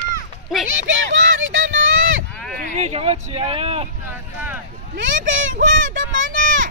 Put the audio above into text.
李炳华，你的门！你赶快起来啊！李炳华的门呢？